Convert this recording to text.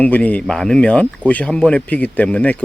영양분이 많으면 꽃이 한 번에 피기 때문에.